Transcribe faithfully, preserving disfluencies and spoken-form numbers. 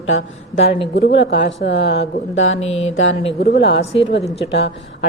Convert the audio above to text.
దానిని గురువుల కాశ దాని దానిని గురువుల ఆశీర్వదించుట.